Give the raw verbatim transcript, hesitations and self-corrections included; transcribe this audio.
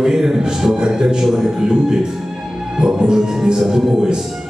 Уверен, что когда человек любит, он может, не задумываясь,